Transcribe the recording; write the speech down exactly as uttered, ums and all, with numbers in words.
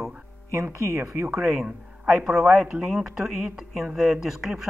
in Kiev, Ukraine. I provide link to it in the description.